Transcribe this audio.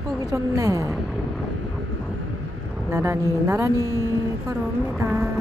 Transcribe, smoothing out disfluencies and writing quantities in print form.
보기 좋네. 나란히 나란히 걸어옵니다.